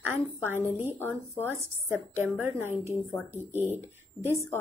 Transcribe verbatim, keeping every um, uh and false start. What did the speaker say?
And finally, on first September nineteen forty-eight, this